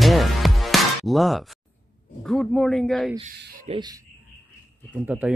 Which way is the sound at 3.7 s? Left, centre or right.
Centre.